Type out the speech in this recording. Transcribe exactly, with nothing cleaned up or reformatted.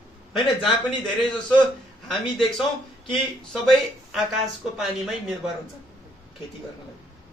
होइन? जहाँ पनि धेरै जसो हामी देख्छौँ कि सबै आकाशको पानीमै निर्भर हुन्छ खेती गर्नलाई।